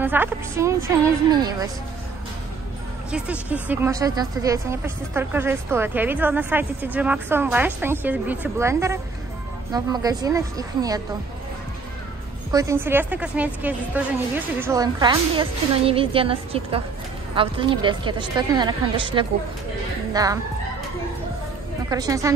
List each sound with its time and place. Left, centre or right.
0.0 s speech: centre
3.1 s speech: centre
12.4 s speech: centre
21.8 s speech: centre